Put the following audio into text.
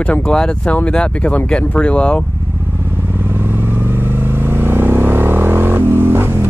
Which I'm glad it's telling me that because I'm getting pretty low.